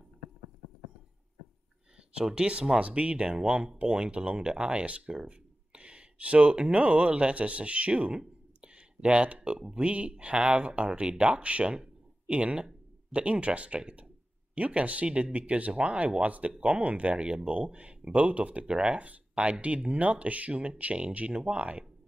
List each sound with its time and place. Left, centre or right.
2.1 s speech: right
8.5 s a sound: right
9.8 s speech: right
18.7 s speech: right
18.9 s speech: right